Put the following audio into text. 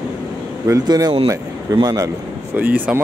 వెళ్తూనే ఉన్నాయి విమానాలు. సో ఈ